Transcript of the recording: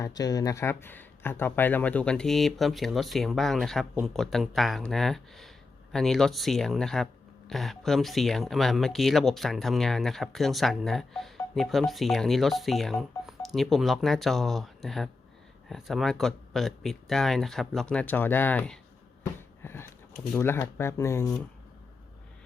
เจอนะครับต่อไปเรามาดูกันที่เพิ่มเสียงลดเสียงบ้างนะครับ ปุ่มกดต่างๆนะ อันนี้ลดเสียงนะครับเพิ่มเสียงมาเมื่อกี้ระบบสั่นทำงานนะครับ เครื่องสั่นนะ นี่เพิ่มเสียง นี่ลดเสียง นี่ปุ่มล็อกหน้าจอนะครับ สามารถกดเปิดปิดได้นะครับ ล็อกหน้าจอได้ ผมดูรหัสแป๊บหนึ่ง